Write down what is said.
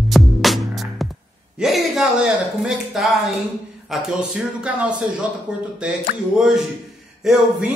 E aí galera, como é que tá, hein? Aqui é o Ciro do canal CJ Porto Tech e hoje eu vim